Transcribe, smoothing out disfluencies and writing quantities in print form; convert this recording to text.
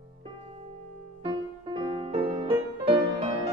(no speech)